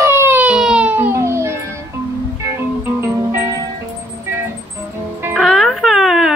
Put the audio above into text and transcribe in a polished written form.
Ah.